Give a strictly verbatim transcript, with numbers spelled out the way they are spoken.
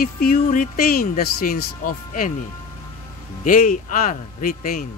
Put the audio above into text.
If you retain the sins of any, they are retained.